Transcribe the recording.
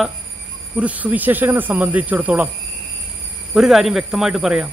ഒരു സുവിശേഷകനെ സംബന്ധിച്ചിടത്തോളം ഒരു കാര്യം വ്യക്തമായിട്ട് പറയാം.